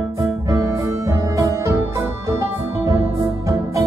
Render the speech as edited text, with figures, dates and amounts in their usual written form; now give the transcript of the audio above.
(no speech)